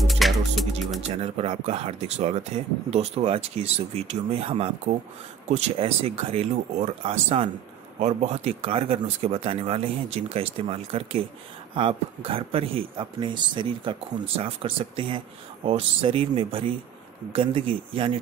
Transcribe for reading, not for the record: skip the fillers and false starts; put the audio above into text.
उपचार और सुखी जीवन चैनल पर आपका हार्दिक स्वागत है। दोस्तों, आज की इस वीडियो में हम आपको कुछ ऐसे घरेलू और आसान और बहुत ही कारगर नुस्खे बताने वाले हैं जिनका इस्तेमाल करके आप घर पर ही अपने शरीर का खून साफ कर सकते हैं और शरीर में भरी गंदगी यानी